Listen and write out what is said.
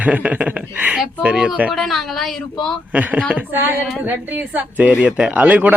எப்பவும் உங்க கூட நாங்கெல்லாம் இருப்போம். சரி அத்தை, அழு கூட.